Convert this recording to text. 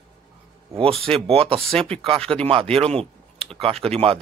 Você bota sempre casca de madeira no casca de madeira.